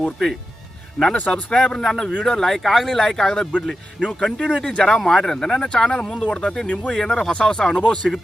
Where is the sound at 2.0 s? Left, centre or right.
Left.